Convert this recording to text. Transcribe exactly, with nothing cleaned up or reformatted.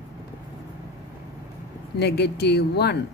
Negative one.